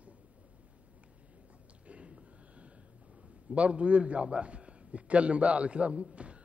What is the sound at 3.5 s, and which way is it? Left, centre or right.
A man's voice, right.